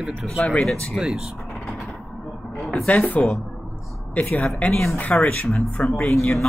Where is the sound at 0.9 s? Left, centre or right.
Centre.